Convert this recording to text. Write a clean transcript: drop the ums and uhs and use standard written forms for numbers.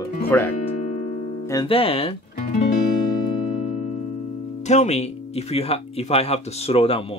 Correct. And then tell me if I have to slow down more.